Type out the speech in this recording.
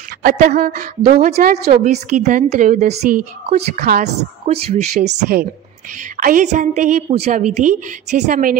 अतः 2024 की धन त्रयोदशी कुछ खास, कुछ विशेष है। आइए जानते हैं पूजा विधि। जैसा मैंने